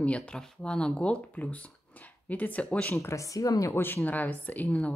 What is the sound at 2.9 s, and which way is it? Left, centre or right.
Speech, left.